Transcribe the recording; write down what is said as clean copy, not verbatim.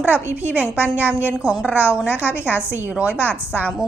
ำหรับ EP แบ่งปันยามเย็นของเรานะคะพี่ขา400 บาท 3 องค์